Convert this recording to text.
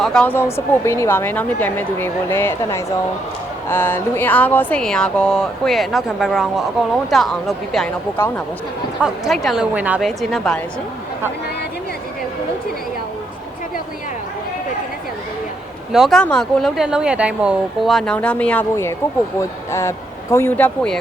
အကောင်းဆုံး support ပေးနေပါမယ်နောက်နှစ်ပြိုင်မဲ့သူတွေကိုလည်းအတတ်နိုင်ဆုံးလူအင်အားကောစိတ်အင်အားကောကိုယ့်ရဲ့နောက်ခံ background ကိုအကုန်လုံးတောက်အောင်လုပ်ပြီးပြိုင်တော့ပိုကောင်းတာပေါ့။ဟုတ်ထိုက်တန်လို့ဝင်တာပဲကျေနပ်ပါတယ်ရှင်ဟုတ် မနာရခြင်းမြခြင်းတဲ့ကိုလုပ်ချင်တဲ့အရာကိုချပြခွင့်ရတာကိုကိုပဲကျေနပ်စရာလို့ပြောလို့ရ လောကမှာကိုလုပ်တဲ့လုပ်ရပ်တိုင်းပေါ်ကိုကိုကနောင်တမရဖို့ရယ်ကိုကိုကိုဂုဏ်ယူတတ်ဖို့ရယ်။